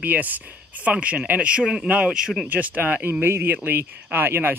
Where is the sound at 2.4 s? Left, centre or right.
Right.